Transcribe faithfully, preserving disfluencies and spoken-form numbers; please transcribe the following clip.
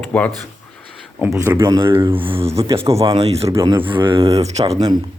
Podkład. On był zrobiony, wypiaskowany i zrobiony w, w czarnym.